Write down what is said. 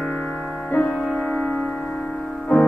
(no speech)